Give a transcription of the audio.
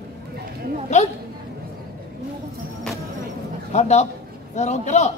Gerak. Hadap serong gerak.